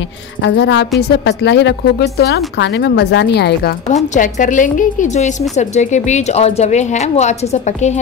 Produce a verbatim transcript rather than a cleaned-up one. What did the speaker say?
अगर आप इसे पतला ही रखोगे तो ना खाने में मज़ा नहीं आएगा। अब हम चेक कर लेंगे कि जो इसमें सब्जे के बीज और जवे हैं वो अच्छे से पके हैं।